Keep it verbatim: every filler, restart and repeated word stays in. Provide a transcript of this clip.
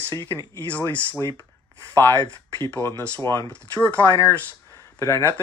So you can easily sleep five people in this one with the two recliners, the dinette.